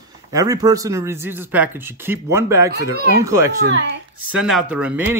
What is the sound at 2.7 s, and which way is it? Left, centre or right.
Speech, right.